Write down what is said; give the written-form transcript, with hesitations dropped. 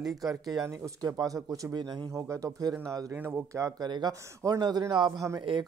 करके, यानी उसके पास कुछ भी नहीं होगा, तो फिर नाज़रीन वो क्या करेगा। और नाज़रीन आप हमें एक।